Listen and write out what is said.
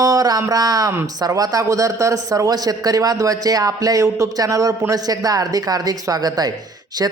राम राम. सर्वात अगोदर तर सर्व शेतकरी बांधवाचे आपल्या यूट्यूब चॅनलवर पुन्हा एकदा हार्दिक हार्दिक स्वागत आहे.